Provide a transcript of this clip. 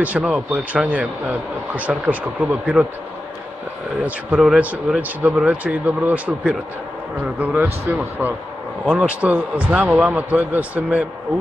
Novo pojačanje košarkaškog kluba Pirot. Ja ću prvo reći dobro veče i dobrodošli u Pirot. Dobro veče svima, hvala. Ono što znamo vama, to je da ste me